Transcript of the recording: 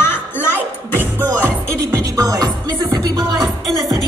I like big boys, itty bitty boys, Mississippi boys, in the city.